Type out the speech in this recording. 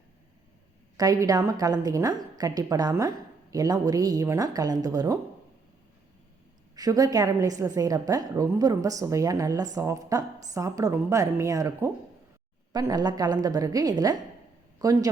கைவிடாமல் கலந்திங்கன்னா கட்டிப்படாமல் எல்லாம் ஒரே ஈவனாக கலந்து வரும். சுகர் கேரமலைஸில் செய்கிறப்ப ரொம்ப ரொம்ப சுவையாக நல்லா சாஃப்டாக சாப்பிட ரொம்ப அருமையாக இருக்கும். இப்போ நல்லா கலந்த பிறகு இதில் கொஞ்சம்.